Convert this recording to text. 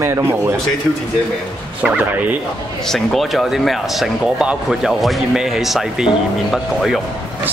咩都冇嘅。冇寫挑戰者名。所以就係成果仲有啲咩啊？成果包括又可以孭起細 B 而面不改容。